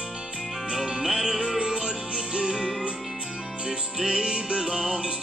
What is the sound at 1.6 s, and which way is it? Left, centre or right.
Music, right.